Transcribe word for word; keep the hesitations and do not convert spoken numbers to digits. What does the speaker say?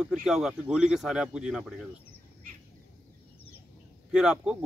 फिर क्या होगा, फिर गोली के सहारे आपको जीना पड़ेगा दोस्तों, फिर आपको।